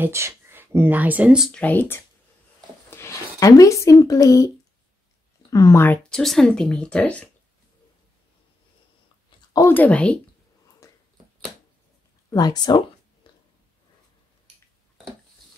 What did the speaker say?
Edge nice and straight, and we simply mark 2 centimeters all the way, like so.